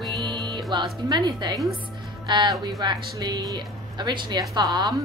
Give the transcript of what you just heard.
Well, it's been many things. We were actually originally a farm.